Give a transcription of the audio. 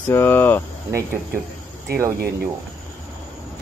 ในจุดที่เรายืนอยู่